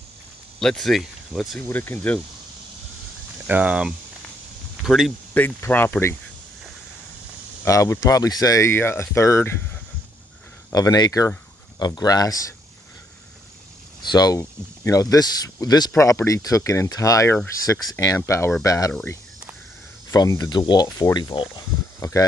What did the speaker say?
Let's see. Let's see what it can do. Pretty big property. I would probably say a third of an acre of grass. So, you know, this property took an entire 6 amp hour battery from the DeWalt 40 volt. Okay.